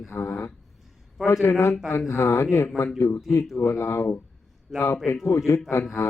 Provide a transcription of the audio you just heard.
หา เพราะฉะนั้นตัณหาเนี่ยมันอยู่ที่ตัวเรา เราเป็นผู้ยึดตัณหา